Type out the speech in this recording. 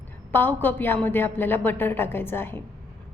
पाव कप यामध्ये आपल्याला बटर टाकायचं आहे.